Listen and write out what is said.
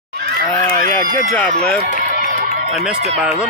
Oh, yeah, good job, Liv. I missed it by a little.